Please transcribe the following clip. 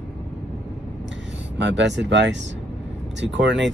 My best advice to Courtney.